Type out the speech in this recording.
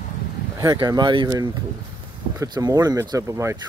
Heck, I might even put some ornaments up of my